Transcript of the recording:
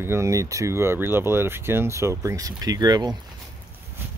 You're going to need to re-level that if you can, so bring some pea gravel.